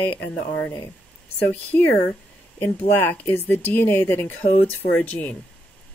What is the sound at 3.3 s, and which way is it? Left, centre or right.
Speech, left.